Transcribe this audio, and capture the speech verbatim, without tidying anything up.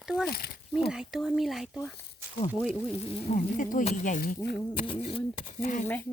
ตัว มีหลายตัวมีหลายตัว อุ้ยอุ้ยอุ้ย โอ้ยมีแต่ตัวใหญ่ อุ้ยอุ้ยอุ้ยอุ้ยมีอีกไหม